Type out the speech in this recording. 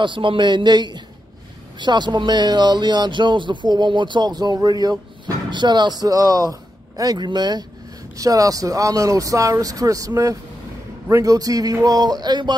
Out to my man Nate. Shout out to my man Leon Jones, the 411 Talk Zone Radio. Shout out to Angry Man. Shout out to Amen Osiris, Chris Smith, Ringo TV Raw. Everybody.